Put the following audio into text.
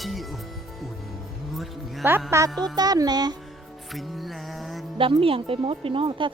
ที่อบอุ่นงดงาม ป้าปลาตู้ต้านแน่ ฟินแลนด์ ดำเมียงไปหมดพี่น้องถ้า